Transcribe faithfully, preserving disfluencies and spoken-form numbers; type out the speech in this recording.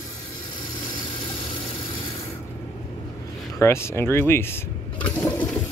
Press and release.